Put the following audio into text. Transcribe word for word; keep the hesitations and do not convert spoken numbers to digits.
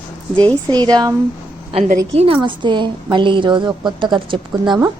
జై శ్రీరామ్. అందరికీ నమస్తే. మళ్ళీ ఈరోజు ఒక కొత్త కథ చెప్పుకుందామా?